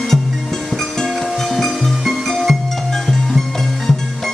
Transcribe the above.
(no speech)